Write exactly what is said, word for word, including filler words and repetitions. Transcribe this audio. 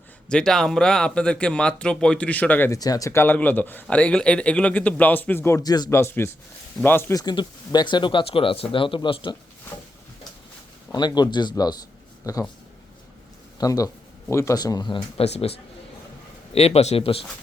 যেটা আমরা আপনাদেরকে মাত্র পঁয়ত্রিশশো টাকায় দিচ্ছি। আচ্ছা, কালারগুলো তো আর এগুলো এ- এগুলো কিন্তু blouse piece, gorgeous blouse piece. Blouse piece কিন্তু ব্যাক সাইডেও কাজ করা আছে। দেখো তো ব্লাউজটা, অনেক গর্জিয়াস ব্লাউজ। দেখো, টান তো ওই পাশে মনে হয়। হ্যাঁ, পাইছি পাইছি, এই পাশে, এই পাশে।